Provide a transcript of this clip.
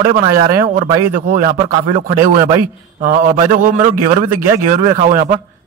बनाए जा रहे हैं। और भाई देखो यहाँ पर काफी लोग खड़े हुए हैं भाई। और भाई देखो मेरे को घेवर भी दिख गया, घेवर भी रखा हुआ है यहाँ पर।